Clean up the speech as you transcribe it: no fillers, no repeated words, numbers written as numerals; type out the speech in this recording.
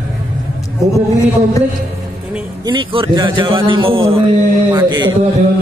Mumpung ini komplit. Ini Kurda Jawa Timur. Ketua Dewan.